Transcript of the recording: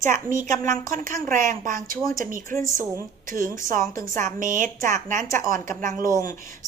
จะมีกำลังค่อนข้างแรงบางช่วงจะมีคลื่นสูงถึง 2-3 เมตร จากนั้นจะอ่อนกำลังลง